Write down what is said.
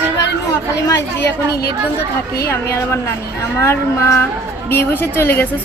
বাড়ি নোয়াখালী মাছ দিয়ে এখন ইলিয়টগঞ্জে থাকি আমি আর আমার নানি। আমার মা বিয়ে বসে চলে গেছে।